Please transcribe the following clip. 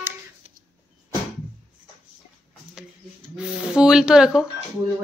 फूल तो रखो।